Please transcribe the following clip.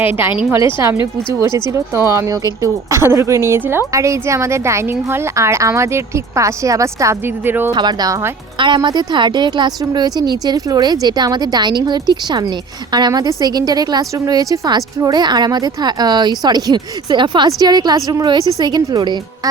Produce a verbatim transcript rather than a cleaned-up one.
Dining হলের সামনে পুচু বসেছিল, তো আমি ওকে একটু আদর করে নিয়েছিলাম। আর এই যে আমাদের ডাইনিং হল, আর আমাদের ঠিক পাশে আবার স্টাফ দিদিদেরও খাবার দেওয়া হয়। আর আমাদের থার্ড ইয়ারের ক্লাসরুম রয়েছে নিচের ফ্লোরে, যেটা আমাদের ডাইনিং হলের ঠিক সামনে। আর আমাদের সেকেন্ড ইয়ারের ক্লাসরুম রয়েছে ফার্স্ট ফ্লোরে, আর আমাদের সরি ফার্স্ট ইয়ারের ক্লাসরুম রয়েছে সেকেন্ড ফ্লোরে।